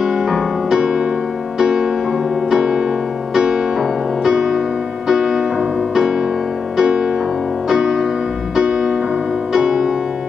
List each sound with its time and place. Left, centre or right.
0.0 s music: centre
6.8 s music: centre
8.5 s music: centre